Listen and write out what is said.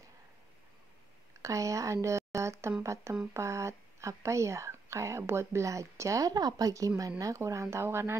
Kayak ada tempat-tempat apa ya, kayak buat belajar apa gimana, kurang tahu karena.